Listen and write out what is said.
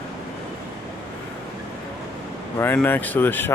Right next to the